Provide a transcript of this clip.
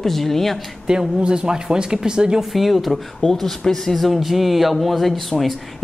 De linha, tem alguns smartphones que precisam de um filtro, outros precisam de algumas edições.